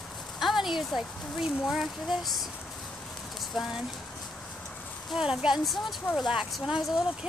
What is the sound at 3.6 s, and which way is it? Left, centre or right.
Speech, centre.